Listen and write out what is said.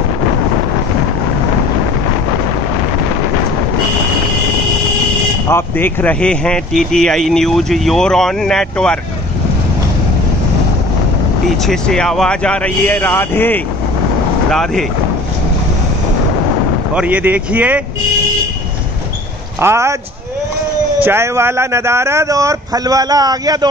आप देख रहे हैं TTI news your own network. पीछे से आवाज आ रही है राधे राधे। और ये देखिए, आज चाय वाला नदारद और फल वाला आ गया।